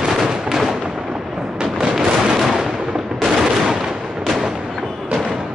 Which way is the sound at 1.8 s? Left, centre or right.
Right.